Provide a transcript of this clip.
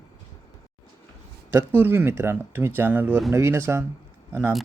तत्पूर्वी मित्रांनो, तुम्ही चॅनलवर नवीन असाल आणि.